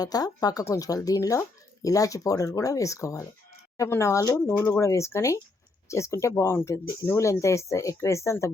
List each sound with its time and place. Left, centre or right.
0.0 s speech: left